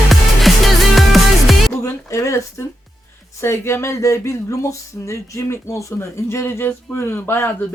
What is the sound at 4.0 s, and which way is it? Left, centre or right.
Speech, left.